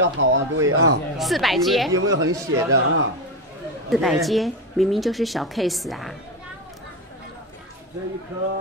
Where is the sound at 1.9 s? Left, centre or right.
Centre.